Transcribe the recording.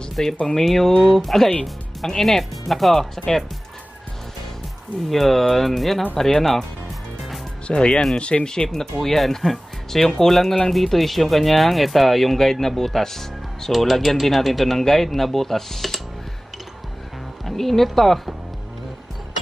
Ito yung pang mayo. Agay! Ang init! Nako, sakit. Yan. Yan oh, pareha na oh. So, yan. Same shape na po yan. So, yung kulang na lang dito is yung kanyang, ito, yung guide na butas. So, lagyan din natin ito ng guide na butas. Ang init ah.